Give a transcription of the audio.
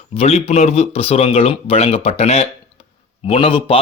விழிப்புணர்வு பிரசுரங்களும் வழங்கப்பட்டன. உணவு.